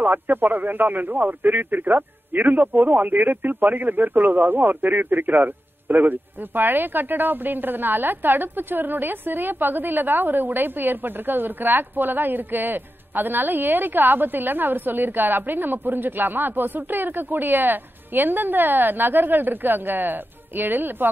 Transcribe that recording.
அச்சப்பட வேண்டாம் என்றும் அவர் தெரிவித்திருக்கிறார். இருந்த போதும் அந்த இடத்தில் பணிகளை மேற்கொள்வதாகவும் அவர் தெரிவித்திருக்கிறார். திலகவதி, பழைய கட்டடம் அப்படின்றதுனால தடுப்பு சுவரினுடைய சிறிய பகுதியில தான் ஒரு உடைப்பு ஏற்பட்டிருக்கு, அது ஒரு கிராக் போலதான் இருக்கு, அதனால ஏரிக்கு ஆபத்து இல்லைன்னு அவர் சொல்லியிருக்காரு அப்படின்னு நம்ம புரிஞ்சுக்கலாமா? இப்போ சுற்றி இருக்கக்கூடிய எந்தெந்த நகர்கள் இருக்கு அங்க எழில்? இப்போ